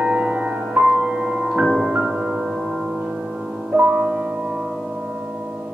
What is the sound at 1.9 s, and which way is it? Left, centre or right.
Music, right.